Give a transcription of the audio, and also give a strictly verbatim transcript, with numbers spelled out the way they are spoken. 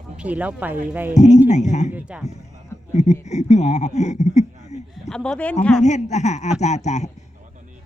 พี่เราไปไว้ ที่นี่ที่ไหนคะ อยู่จ้ะ อำเภอเพ็ญค่ะ อำเภอเพ็ญจ้าอาจารย์จ้า